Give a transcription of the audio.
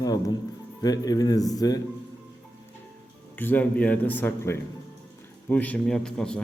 Alın ve evinizde güzel bir yerde saklayın. Bu işlemi yaptıktan sonra.